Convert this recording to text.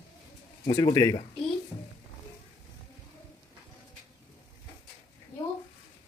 मुझसे भी बोलते जाइएगा। T U।